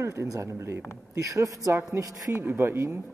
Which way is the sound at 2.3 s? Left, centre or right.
Right.